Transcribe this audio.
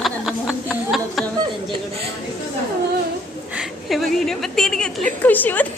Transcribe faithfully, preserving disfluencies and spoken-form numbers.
त्यांना म्हणून तीन गुलाबजाम आहेत त्यांच्याकडे. हे बघ, हिने पण तीन घेतले, खुशी होते.